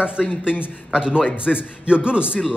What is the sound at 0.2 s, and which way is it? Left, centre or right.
Speech, centre.